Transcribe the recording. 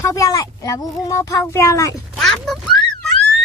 ဖောက်ပြလိုက်လာဘူဘူမောဖောက်ပြလိုက်။